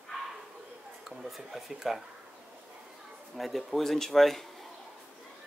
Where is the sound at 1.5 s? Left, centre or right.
Centre.